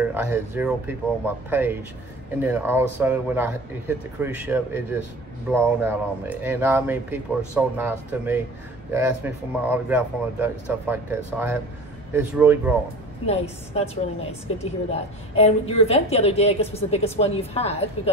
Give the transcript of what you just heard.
I had zero people on my page, and then all of a sudden when I hit the cruise ship, it just blown out on me. And I mean, people are so nice to me. They ask me for my autograph on the duck and stuff like that. So it's really growing. Nice. That's really nice. Good to hear that. And your event the other day, I guess, was the biggest one you've had.